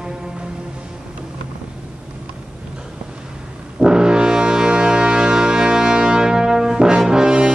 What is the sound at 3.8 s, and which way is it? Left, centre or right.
Brass instrument, centre.